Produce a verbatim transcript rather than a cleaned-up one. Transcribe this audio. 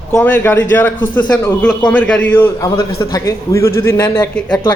কমের গাড়ি যারা খুঁজতেছেন, ওইগুলো কমের গাড়িও আমাদের কাছে থাকে। উইগো যদি নেন এক এক লাখ।